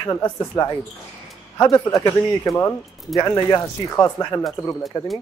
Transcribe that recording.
نحن نأسس لعيبة. هدف الأكاديمية كمان اللي عندنا إياها شيء خاص نحن بنعتبره بالأكاديمي.